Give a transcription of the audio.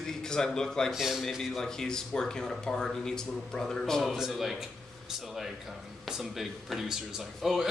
Because I look like him, maybe like he's working on a part, he needs a little brother or something. So like some big producers like, oh,